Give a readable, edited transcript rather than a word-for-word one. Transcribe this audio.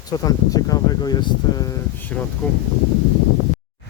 Co tam ciekawego jest w środku.